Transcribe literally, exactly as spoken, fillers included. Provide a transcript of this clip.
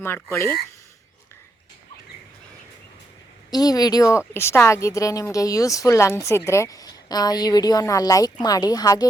ಮಾಡ್ಕೊಳ್ಳಿ. ಈ ವಿಡಿಯೋ ಇಷ್ಟ ಆಗಿದ್ದರೆ, ನಿಮಗೆ ಯೂಸ್ಫುಲ್ ಅನಿಸಿದರೆ ಈ ವಿಡಿಯೋನ ಲೈಕ್ ಮಾಡಿ. ಹಾಗೆ.